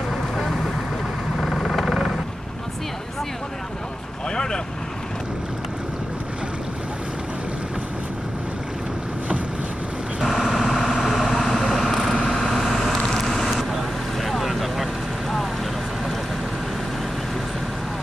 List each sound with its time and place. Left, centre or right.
1.4 s vehicle: centre
10.2 s vehicle: centre